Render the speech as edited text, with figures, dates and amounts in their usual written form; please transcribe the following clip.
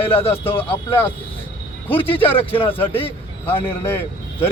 असतो आपल्या खुर्चीच्या रक्षणासाठी हा निर्णय. जरी.